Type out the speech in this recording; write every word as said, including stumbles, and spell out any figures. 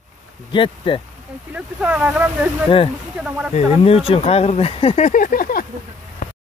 Кетти. Сүйлөп турсаңар кайгырам да өзүмөн. Э. Ушунча адам карап. Эмне үчүн кайгырды?